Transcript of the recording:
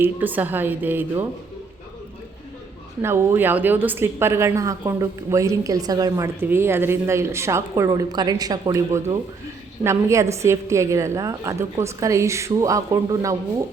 Weight ಸಹ ಇದೆ ಇದು. ನಾವು ಯಾವುದ್ಯಾವುದೋ ಸ್ಲಿಪ್ಪರ್ಗಳನ್ನ ಹಾಕ್ಕೊಂಡು ವೈರಿಂಗ್ ಕೆಲಸಗಳು ಮಾಡ್ತೀವಿ. ಅದರಿಂದ ಶಾಕ್ಗಳು ಕರೆಂಟ್ ಶಾಕ್ ಹೊಡಿಬೋದು ನಮಗೆ, ಅದು ಸೇಫ್ಟಿಯಾಗಿರಲ್ಲ. ಅದಕ್ಕೋಸ್ಕರ ಈ ಶೂ ಹಾಕ್ಕೊಂಡು ನಾವು.